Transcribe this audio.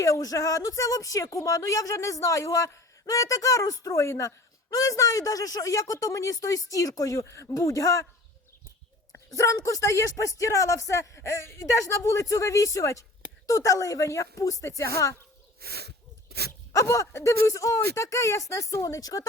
Уже, га. Ну це вообще, кума, ну я вже не знаю, га. Ну я така розстроєна. Ну не знаю даже, що, як ото мені з тою стіркою будь, га. Зранку встаєш, постирала все, йдеш на вулицю вивісювач, тут ливень як пуститься, га. Або дивлюсь, ой, таке ясне сонечко.